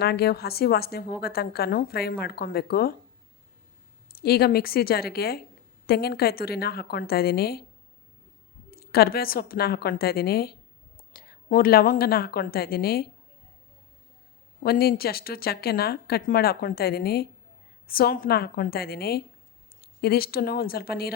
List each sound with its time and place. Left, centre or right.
0.0 s speech: left
4.1 s speech: left
8.7 s a woman's voice: left
14.6 s speech: left